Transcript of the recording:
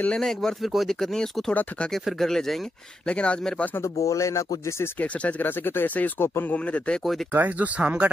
लेना एक बार फिर कोई दिक्कत नहीं है, इसको थोड़ा थका के फिर घर ले जाएंगे। लेकिन आज मेरे पास ना तो बॉल है ना कुछ जिससे इसकी एक्सरसाइज करा सके, तो ऐसे ही इसको ओपन घूमने देते हैं, कोई दिक्कत। गाइस जो शाम का।